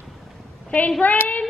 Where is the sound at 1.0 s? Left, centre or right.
Left.